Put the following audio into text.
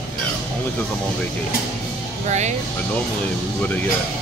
Yeah, only because I'm on vacation. Right? But normally we would have, yeah.